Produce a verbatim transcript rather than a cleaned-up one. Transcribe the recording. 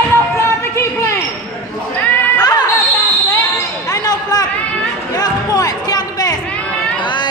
Ain't no flopping, keep playing. Ain't no flopping. Count the points, count the basket.